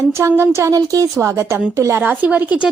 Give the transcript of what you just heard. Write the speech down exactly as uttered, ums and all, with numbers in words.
పంచాంగం ఛానల్ కి స్వాగతం. తులారాశి వారికి.